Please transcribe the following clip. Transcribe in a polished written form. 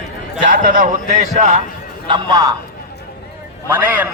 ಜಾಥಾದ ಉದ್ದೇಶ ನಮ್ಮ ಮನೆಯನ್ನು.